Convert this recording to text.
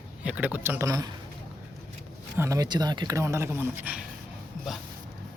ఇక్కడే కూర్చుంటాను. అన్నం ఇచ్చేదాకా ఇక్కడే ఉండాలి మనం. బా.